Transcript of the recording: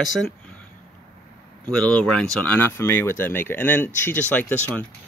Crescent with a little rhinestone. I'm not familiar with that maker. And then she just liked this one.